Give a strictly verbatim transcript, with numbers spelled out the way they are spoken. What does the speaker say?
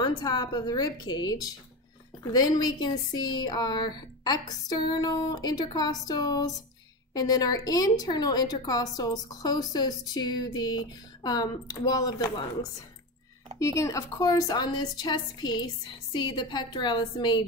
On top of the rib cage. Then we can see our external intercostals and then our internal intercostals closest to the um, wall of the lungs. You can, of course, on this chest piece, see the pectoralis major.